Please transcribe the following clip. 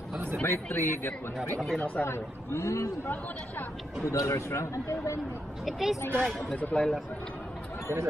Buy 3, get 1 free. Kape na sana yo. $2 ra. It tastes good. May supply last. Kani.